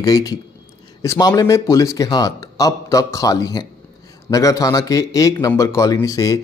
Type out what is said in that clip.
गई थी। इस मामले में पुलिस के हाथ अब तक खाली हैं। नगर थाना के 1 नंबर कॉलोनी से।